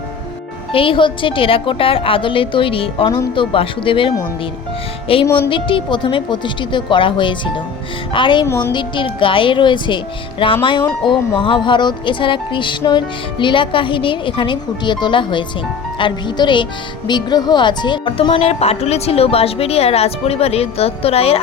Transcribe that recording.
এই হচ্ছে টেরাকোটার আদলে তৈরি অনন্ত বাসুদেবের মন্দির। এই মন্দিরটি প্রথমে প্রতিষ্ঠিত করা হয়েছিল। আর এই মন্দিরটির গায়ে রয়েছে রামায়ণ ও মহাভারত, এছাড়া কৃষ্ণের লীলা কাহিনীর এখানে ফুটিয়ে তোলা হয়েছে। আর ভিতরে বিগ্রহ আছে। বর্ধমানের পাটুলি ছিল বাঁশবেড়িয়া রাজপরিবারের দত্তরায়ের।